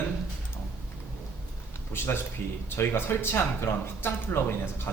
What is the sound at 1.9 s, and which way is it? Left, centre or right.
Speech, left.